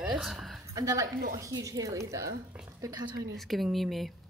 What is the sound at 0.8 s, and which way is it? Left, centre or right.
Speech, right.